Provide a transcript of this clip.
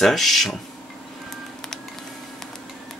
H.